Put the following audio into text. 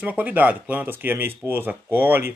Qualidade, plantas que a minha esposa colhe.